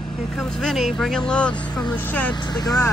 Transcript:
Here comes Vinny bringing loads from the shed to the garage.